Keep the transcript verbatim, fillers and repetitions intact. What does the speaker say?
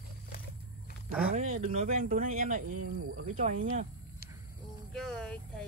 Đừng nói, đừng nói với anh tối nay em lại ngủ ở cái chòi ấy nhá. Ừ, chứ.